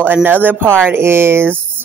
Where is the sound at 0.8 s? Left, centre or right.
Right.